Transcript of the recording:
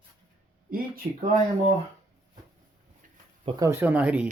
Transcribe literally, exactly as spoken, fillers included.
І чекаємо, поки все нагріється.